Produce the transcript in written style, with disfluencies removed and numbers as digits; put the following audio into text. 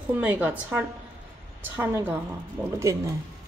호메가 차는가 모르겠네.